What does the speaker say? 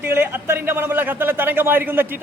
അത്തറിന്റെ മണമുള്ള ഖത്തറിലെ തരംഗമായിരിക്കുന്ന.